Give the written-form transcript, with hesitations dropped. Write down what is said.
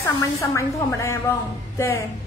សាមញ្ញសាមញ្ញធម្មតាបងចា។